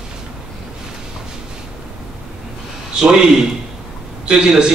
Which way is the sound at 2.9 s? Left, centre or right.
Centre.